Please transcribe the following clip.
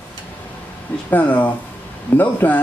He spent no time.